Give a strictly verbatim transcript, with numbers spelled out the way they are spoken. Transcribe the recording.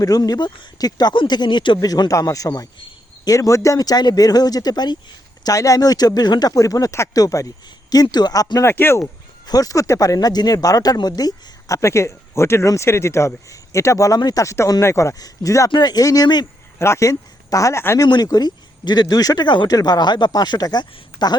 Room নিব, ঠিক তখন থেকে নিয়ে চব্বিশ ঘন্টা আমার সময়। এর মধ্যে আমি চাইলে বের হয়েও যেতে পারি, চাইলে আমি ওই চব্বিশ ঘন্টা পরিপূর্ণ থাকতেও পারি। কিন্তু আপনারা কেউ ফোর্স করতে পারেন না দিনের বারোটার মধ্যেই আপনাকে হোটেল রুম ছেড়ে দিতে হবে। এটা বলা মানে তার সাথে অন্যায় করা। যদি আপনারা এই নিয়মে রাখেন তাহলে আমি মনে করি যদি দুইশো টাকা হোটেল ভাড়া হয় বা পাঁচশো টাকা, তাহলে।